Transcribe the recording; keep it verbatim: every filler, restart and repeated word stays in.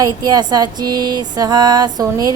इतिहासाची सहा सोनेरी.